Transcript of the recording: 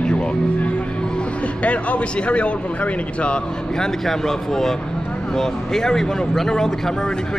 You're welcome. And obviously Harry Holden from Harry and the Guitar behind the camera for hey Harry, you want to run around the camera really quick?